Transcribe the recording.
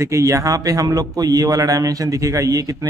देखिए यहाँ पे हम लोग को ये वाला डायमेंशन दिखेगा, ये कितने।